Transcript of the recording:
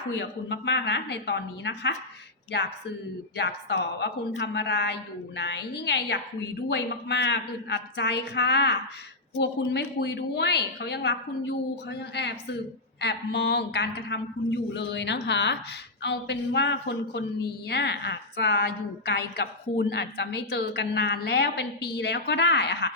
คุยกับคุณมากๆนะ ในตอนนี้นะคะ อยากสืบอยากสอบว่าคุณทำอะไรอยู่ไหนนี่ไงอยากคุยด้วยมากๆอึดอัดใจค่ะกลัวคุณไม่คุยด้วย เขายังรักคุณอยู่เขายังแอบสืบแอบมองการกระทำคุณอยู่เลยนะคะ เอาเป็นว่าคนคนนี้อาจจะอยู่ไกลกับคุณอาจจะไม่เจอกันนานแล้วเป็นปีแล้วก็ได้อะค่ะ